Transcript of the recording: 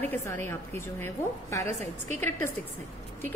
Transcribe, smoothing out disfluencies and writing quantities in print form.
के सारे आपके जो है वो पैरासाइट्स के कैरेक्टरिस्टिक्स हैं, ठीक है।